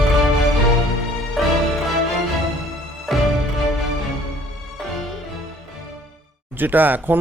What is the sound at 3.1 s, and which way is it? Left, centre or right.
Music, centre.